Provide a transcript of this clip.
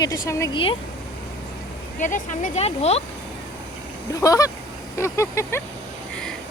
গেটের সামনে গিয়ে, গেটের সামনে যা, ঢোক ঢোক।